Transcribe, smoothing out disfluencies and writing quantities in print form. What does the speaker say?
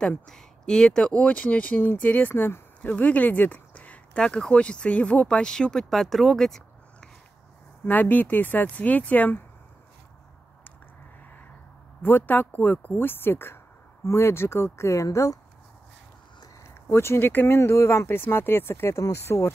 И это очень-очень интересно выглядит. Так и хочется его пощупать, потрогать. Набитые соцветия. Вот такой кустик Magical Candle. Очень рекомендую вам присмотреться к этому сорту.